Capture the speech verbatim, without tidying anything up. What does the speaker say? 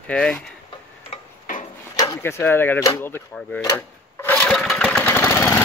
Okay. Like I said, I gotta rebuild the carburetor.